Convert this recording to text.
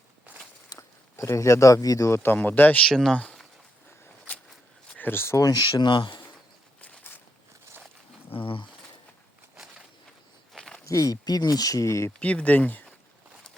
Переглядав відео там Одещина, Херсонщина. Є і північ, і південь.